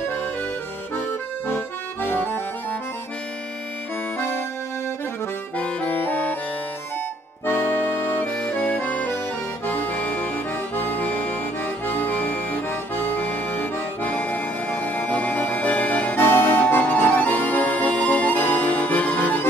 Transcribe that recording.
(no speech)